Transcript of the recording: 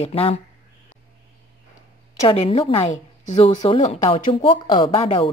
Việt Nam. Cho đến lúc này, dù số lượng tàu Trung Quốc ở ba đầu.